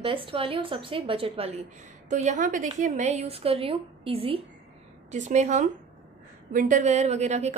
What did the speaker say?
Best वाली और सबसे बजट वाली। तो यहाँ पे देखिए मैं यूज़ कर रही हूँ ईजी, जिसमें हम विंटर वेयर वगैरह के।